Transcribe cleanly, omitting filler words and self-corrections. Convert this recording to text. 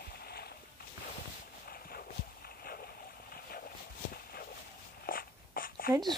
I just